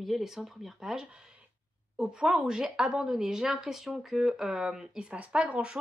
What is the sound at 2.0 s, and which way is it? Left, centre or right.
Speech, right.